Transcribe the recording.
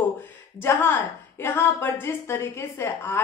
जहां यहाँ पर जिस तरीके से।